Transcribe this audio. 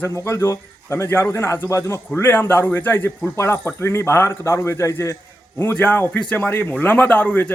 મોકલજો. તમે જ્યારે છે ને આજુબાજુમાં ખુલ્લે આમ દારૂ વેચાય છે, ફૂલપાડા પટરીની બહાર દારૂ વેચાય છે. હું જ્યાં ઓફિસ છે મારી, મોહલ્લામાં દારૂ વેચાય.